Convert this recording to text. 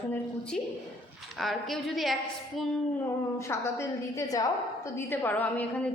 রসুনের কুচি। আর কেউ যদি 1 স্পুন সাদা তেল দিতে চাও তো দিতে পারো, আমি এখানে।